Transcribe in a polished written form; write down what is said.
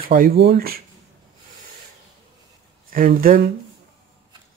5 volt, and then